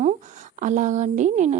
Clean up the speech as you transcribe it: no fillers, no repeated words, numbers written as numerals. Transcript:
అలాగండి నేను.